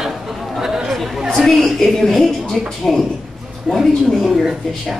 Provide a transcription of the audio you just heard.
Zibby, if you hate Dick Cheney, why did you name your fish after?